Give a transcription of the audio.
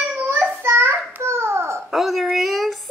More circle. Oh, there is?